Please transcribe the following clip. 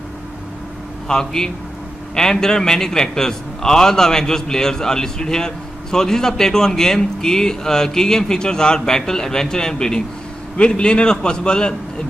Hawkeye, and there are many characters. All the Avengers players are listed here. So this is a play to earn game. Key game features are battle, adventure and breeding. With billionaire of possible.